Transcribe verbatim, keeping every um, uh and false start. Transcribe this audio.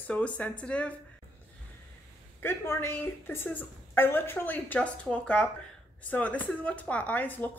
So sensitive. Good morning. This is, I literally just woke up. So this is what my eyes look